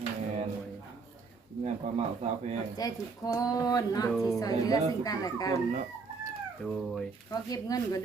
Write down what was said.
แม่น ทีมงานปลาเหมาสาวแพง ขอบใจทุกคนเนาะที่ช่วยเหลือซึ่งกันและกัน เนาะ โดย ขอเก็บเงินก่อน